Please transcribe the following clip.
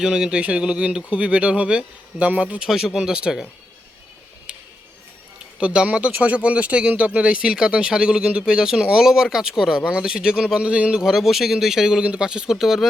জন্য কিন্তু এই শাড়িগুলো কিন্তু খুবই বেটার হবে। দাম মাত্র 650 টাকা। তো দাম মাত্র 650 টাকা কিন্তু আপনারা এই সিল্ক কাতান শাড়িগুলো কিন্তু পেয়ে যাচ্ছেন, অল ওভার কাজ করা। বাংলাদেশের যে কোনো প্রান্ত থেকে কিন্তু ঘরে বসে কিন্তু এই শাড়িগুলো কিন্তু পারচেস করতে পারবেন।